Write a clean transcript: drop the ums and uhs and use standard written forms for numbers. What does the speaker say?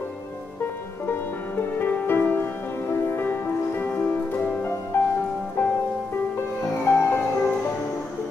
(no speech)